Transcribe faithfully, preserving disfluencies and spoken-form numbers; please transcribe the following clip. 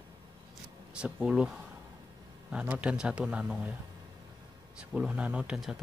sepuluh nano dan satu nano ya. sepuluh nano dan satu.